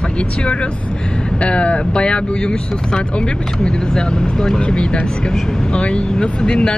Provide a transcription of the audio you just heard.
Geçiyoruz. Bayağı bir uyumuşuz. Saat 11.30 muydu biz uyandığımızda? 12 miydi aşkım? Ay nasıl dinlendik.